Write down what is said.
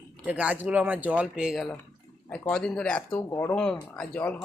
যে গাছগুলো আমার জল পেয়ে গেল। আর কদিন ধরে এত গরম আর জল।